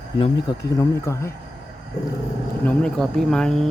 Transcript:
ขนมนี่ก่อ กิ๋นขนมนี่ก่อ เฮ้ย ขนมนี่ก่อ ปี๋ใหม่